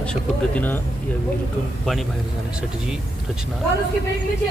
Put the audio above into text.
अशा पद्धतीनं या विहिरीतून पाणी बाहेर जाण्यासाठी जी रचना.